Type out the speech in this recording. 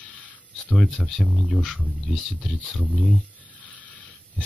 Стоит совсем недешево, 230 рублей.